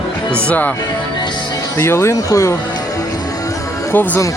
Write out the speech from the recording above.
За ялинкою ковзанка.